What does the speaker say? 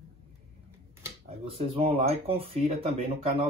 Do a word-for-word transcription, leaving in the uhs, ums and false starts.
Aí vocês vão lá e confira também no canal.